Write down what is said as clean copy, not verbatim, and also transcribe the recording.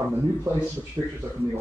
From the new place, which pictures are from the